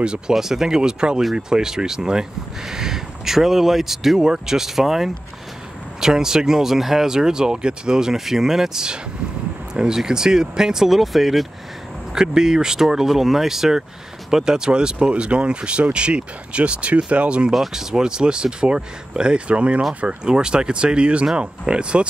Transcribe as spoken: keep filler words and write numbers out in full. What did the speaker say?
Always a plus. I think it was probably replaced recently. Trailer lights do work just fine. Turn signals and hazards, I'll get to those in a few minutes. And as you can see, the paint's a little faded. Could be restored a little nicer, but that's why this boat is going for so cheap. Just two thousand bucks is what it's listed for, but hey, throw me an offer. The worst I could say to you is no. All right, so let's